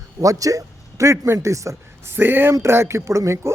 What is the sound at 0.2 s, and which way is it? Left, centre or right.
A man's voice, right.